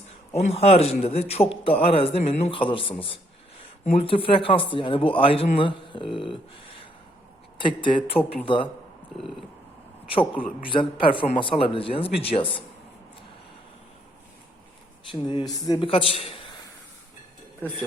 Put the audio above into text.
Onun haricinde de çok da arazide memnun kalırsınız. Multifrekanslı, yani bu ayrımlı tekte, topluda çok güzel performans alabileceğiniz bir cihaz. Şimdi size birkaç test.